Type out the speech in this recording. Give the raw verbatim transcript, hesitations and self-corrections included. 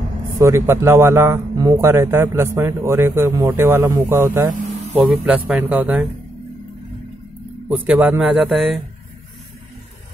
Sorry पतला वाला मुंह का रहता है प्लस पॉइंट, और एक मोटे वाला मुंह का होता है वो भी प्लस पॉइंट का होता है। उसके बाद में आ जाता है।